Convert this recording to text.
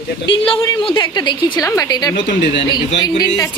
তিন লহরের মধ্যে একটা দেখিয়েছিলাম, বাট এটার নতুন ডিজাইন, জয়পুরি।